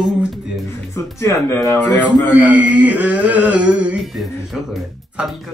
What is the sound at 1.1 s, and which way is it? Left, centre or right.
Speech, left.